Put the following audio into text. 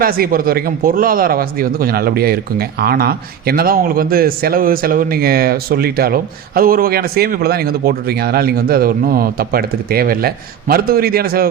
ராசியை பொறுத்த வரைக்கும் பொருளாதார வசதி வந்து கொஞ்சம் நல்லபடியாக இருக்குங்க. ஆனால் என்னதான் உங்களுக்கு வந்து செலவு செலவுன்னு நீங்கள் சொல்லிட்டாலும் அது ஒரு வகையான சேமிப்பில் தான் நீங்கள் வந்து போட்டுட்ருக்கீங்க. அதனால் நீங்கள் வந்து அதை ஒன்றும் தப்பாக எடுத்துக்க தேவையில்லை. மருத்துவ ரீதியான செலவு.